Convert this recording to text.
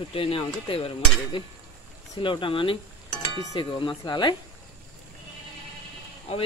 छुट्टै नै आउँछ, त्यही भएर मैले चाहिँ सिलौटामा नै पिसेको हो मसलालाई। अब।